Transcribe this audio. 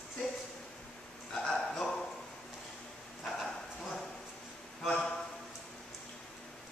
Sit. No. Come on. Come on.